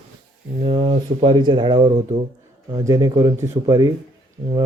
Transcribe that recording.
सुपारीच्या झाडावर होतो, जेणेकरून ती सुपारी.